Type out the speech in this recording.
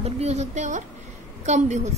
भी हो सकता है और कम भी हो।